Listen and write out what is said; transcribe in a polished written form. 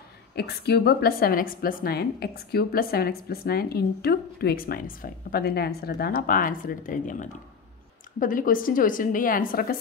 X cube plus 7x plus 9, x cube plus 7x plus 9 into 2x minus 5. അപ്പോൾ അതിന്റെ answer ഇതാണ്. അപ്പോൾ ആ ആൻസർ എടുത്ത് എഴുതിയാൽ മതി. അപ്പോൾ അതിൽ ക്വസ്റ്റ്യൻ ചോദിച്ചിട്ടുണ്ട്, ഈ ആൻസറൊക്കെ.